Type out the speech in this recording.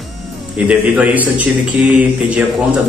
E devido a isso eu tive que pedir a conta.